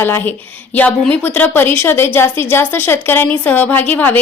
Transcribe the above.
आहे. या भूमिपुत्र परिषदेत जास्तीत जास्त शेतकऱ्यांनी सहभागी व्हावे.